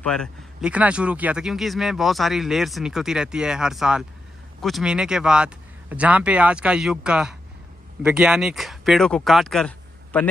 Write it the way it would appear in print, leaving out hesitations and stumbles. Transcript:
पर लिखना शुरू किया था, क्योंकि इसमें बहुत सारी लेयर्स निकलती रहती है हर साल कुछ महीने के बाद, जहाँ पे आज का युग का वैज्ञानिक पेड़ों को काट कर पन्ने।